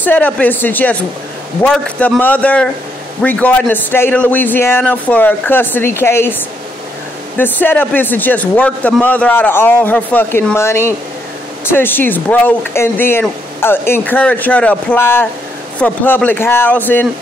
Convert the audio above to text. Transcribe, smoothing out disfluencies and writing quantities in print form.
Setup is to just work the mother regarding the state of Louisiana for a custody case. The setup is to just work the mother out of all her fucking money till she's broke, and then encourage her to apply for public housing.